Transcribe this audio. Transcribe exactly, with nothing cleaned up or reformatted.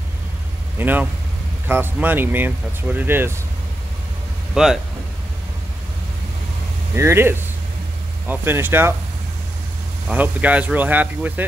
You know, it costs money, man. That's what it is. But here it is, all finished out. I hope the guy's real happy with it.